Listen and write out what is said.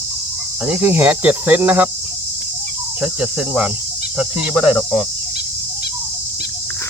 อันนี้คือแห7 เซนนะครับ ใช้7 เซนหวานถ้าที่ไม่ได้ดอกออก